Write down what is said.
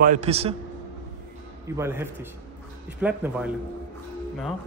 Überall Pisse, überall heftig. Ich bleib eine Weile. Na?